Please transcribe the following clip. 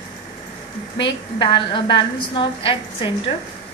Make balance knob at center.